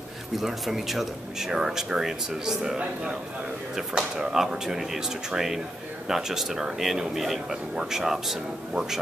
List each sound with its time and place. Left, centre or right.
0.4 s speech: centre